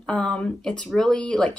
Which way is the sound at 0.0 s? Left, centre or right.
Centre.